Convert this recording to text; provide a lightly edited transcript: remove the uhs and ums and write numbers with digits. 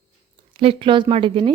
Lid close ಮಾಡಿದ್ದೀನಿ.